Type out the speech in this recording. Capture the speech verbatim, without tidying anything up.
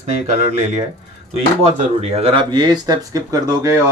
इसने ये कलर ले लिया है। तो ये बहुत ज़रूरी है, अगर आप ये स्टेप स्किप कर दोगे।